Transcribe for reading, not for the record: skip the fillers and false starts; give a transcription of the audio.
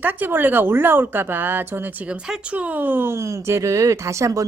깍지벌레가 올라올까봐 저는 지금 살충제를 다시 한번